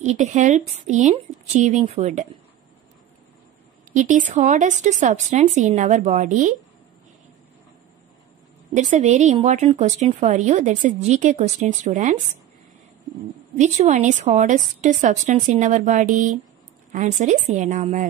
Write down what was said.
It helps in chewing food. It is hardest substance in our body. That's a very important question for you. That's a GK question, students. Which one is hardest substance in our body? Answer is enamel.